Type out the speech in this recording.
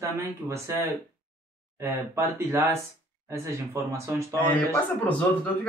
Também que você partilhasse essas informações todas. Passa para os outros, não fica.